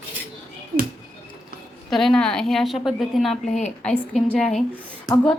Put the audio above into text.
तर आहे ना, हे अशा पद्धतीनं आपलं हे आईस्क्रीम जे आहे, अगं.